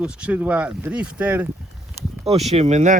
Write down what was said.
Skrzydła Drifter 18.